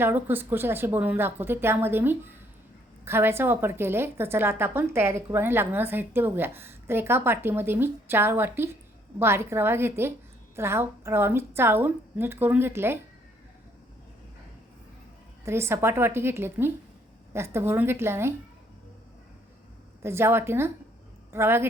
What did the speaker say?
लाडू खुसखुशीत असे बनवून दाखवते. त्यामध्ये मी खव्याचा वापर केला आहे. तर चला आता आपण तयारी करू आणि लागणारं साहित्य बघूया. तर एका पाटीमध्ये मी 4 वाटी बारीक रवा घेते. तर हा रवा मी चाळून नीट करून घेतला आहे. तर ही सपाट वाटी घेतलीत मी, जास्त भरून घेतला नाही. तर ज्या वाटीनं रवा घेतला.